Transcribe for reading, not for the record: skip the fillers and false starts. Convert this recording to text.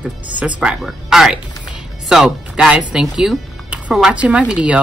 subscriber. All right. So, guys, thank you for watching my video.